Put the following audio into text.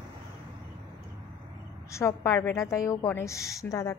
সব পারবে না, তাই ও গণেশ দাদা।